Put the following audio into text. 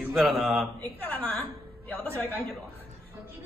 行くからな。行くからな。いや、私は行かんけど。